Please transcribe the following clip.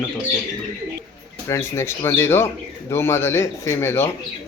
ತೋರಿಸ್ಕೊಡ್ತೀನಿ. Friends, next ಬಂದಿದ್ದು ಧೂಮಾದಲ್ಲಿ female.